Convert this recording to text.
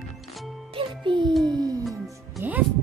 Philippines. Yes?